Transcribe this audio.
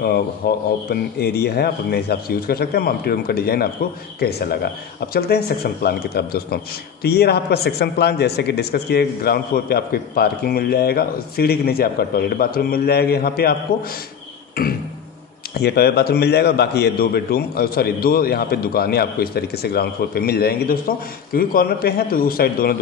Open area है, आप अपने हिसाब से यूज़ कर सकते हैं। मल्टी रूम का डिज़ाइन आपको कैसा लगा। अब चलते हैं सेक्शन प्लान की तरफ दोस्तों। तो ये रहा आपका सेक्शन प्लान, जैसे कि डिस्कस किए ग्राउंड फ्लोर पे आपको पार्किंग मिल जाएगा, सीढ़ी के नीचे आपका टॉयलेट बाथरूम मिल जाएगा। यहाँ पे आपको ये टॉयलेट बाथरूम मिल जाएगा। बाकी ये दो बेडरूम, सॉरी दो यहाँ पे दुकानें आपको इस तरीके से ग्राउंड फ्लोर पे मिल जाएंगी दोस्तों, क्योंकि कॉर्नर पे है तो उस साइड दोनों।